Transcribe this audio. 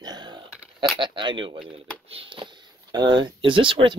No. I knew it wasn't going to be. Is this worth